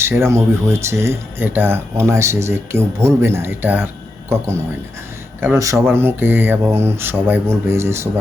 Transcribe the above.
সেরা মুভি হয়েছে, এটা অনায়াসে যে কেউ বলবে না এটা আর কখনো হয় না, কারণ সবার মুখে এবং সবাই বলবে যে।